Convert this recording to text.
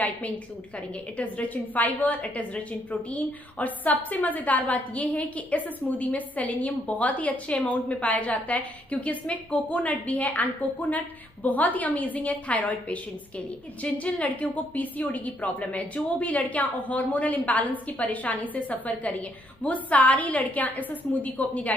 Diet में include करेंगे। It is rich in fibre, it is rich in protein और सबसे मजेदार बात यह है कि इस स्मूदी में सेलेनियम बहुत ही अच्छे अमाउंट में पाया जाता है क्योंकि इसमें कोकोनट भी है एंड कोकोनट बहुत ही अमेजिंग है थायराइड पेशेंट्स के लिए। जिन जिन लड़कियों को पीसीओडी की प्रॉब्लम है, जो भी लड़कियां हार्मोनल इंबैलेंस की परेशानी से सफर कर रही है, वो सारी लड़कियां इस स्मूदी को अपनी डाइट